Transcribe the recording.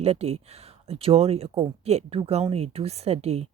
လက်တွေအကြောတွေအကုန်ပြက်ဒူးခေါင်းတွေဒူးဆက်တွေ။